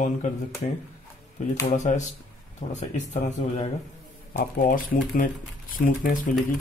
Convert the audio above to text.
On कर सकते हैं तो ये थोड़ा सा इस तरह से हो जाएगा, आपको और स्मूथनेस मिलेगी।